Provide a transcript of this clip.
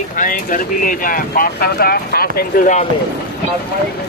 खाएं, घर भी ले जाएं, पार्सल का खास इंतजाम है।